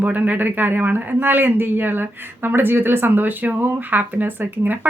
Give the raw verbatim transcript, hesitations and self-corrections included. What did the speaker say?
Important ആയിട്ടൊരു കാര്യമാണ്. എന്നാലേ എന്ത് ചെയ്യുക, നമ്മുടെ ജീവിതത്തിലെ സന്തോഷവും ഹാപ്പിനെസ്സൊക്കെ ഇങ്ങനെ.